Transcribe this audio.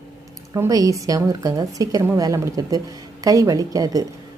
ரொம்ப ஈஸியாகவும் இருக்குங்க. சீக்கிரமும் வேலை முடிஞ்சிடுது, கை வலிக்காது.